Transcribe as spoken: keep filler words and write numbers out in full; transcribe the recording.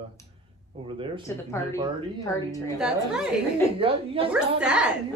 Over there, so you To the can hit party- party, party and trail. That's right. You got, you guys We're got set.